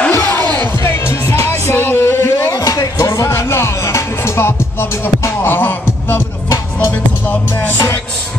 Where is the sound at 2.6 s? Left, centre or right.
Left.